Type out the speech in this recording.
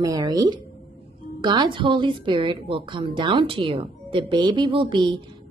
Married, God's Holy Spirit will come down to you. The baby will be